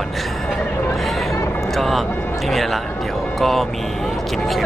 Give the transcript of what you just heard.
ก็ไม่มีอะไรละ เดี๋ยวก็มีกินเค